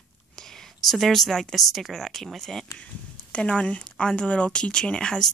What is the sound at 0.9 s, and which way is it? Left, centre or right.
A woman's voice, centre.